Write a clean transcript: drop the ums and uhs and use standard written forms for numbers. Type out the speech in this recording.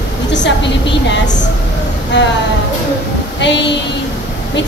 Dito sa Pilipinas, ay may